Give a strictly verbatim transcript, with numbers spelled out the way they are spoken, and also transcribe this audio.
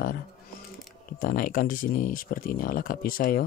Kita naikkan di sini seperti ini. Alah, gak bisa ya.